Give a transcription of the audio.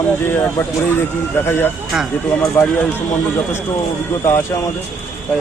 যে একবার করেই দেখি, দেখা যাক। যেহেতু আমার বাড়ি এই সম্বন্ধে যথেষ্ট অভিজ্ঞতা আছে আমাদের, তাই।